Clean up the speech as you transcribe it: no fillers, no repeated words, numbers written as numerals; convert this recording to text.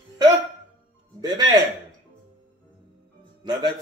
Huh? Baby. Now that's